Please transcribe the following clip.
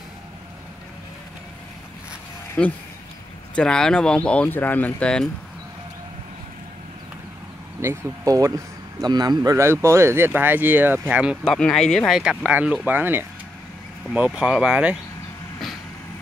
នេះច្រើនណាបងប្អូនច្រើនមែនតើនេះគឺពោតដំណាំរដូវពោតទៀតប្រហែលជា5 10ថ្ងៃទៀតប្រហែលកាត់បានលក់បាននេះប្រមូលផលបានទេ។